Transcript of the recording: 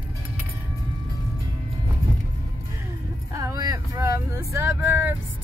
I went from the suburbs